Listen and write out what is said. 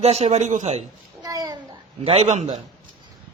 দেশের বাড়ি কোথায়? গাইবান্ধা।